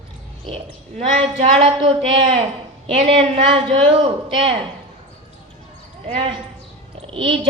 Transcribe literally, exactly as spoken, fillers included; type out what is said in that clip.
ના ઝાડ હતું તે એને ના જોયું તે એ.